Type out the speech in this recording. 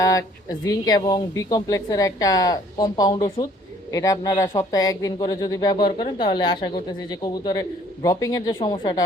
Zinc এবং B কমপ্লেক্সের একটা কম্পাউন্ড ওষুধ। এটা আপনারা সপ্তাহে একদিন করে যদি ব্যবহার করেন তাহলে আশা করতেছি যে কবুতরের ড্রপিংয়ের যে সমস্যাটা।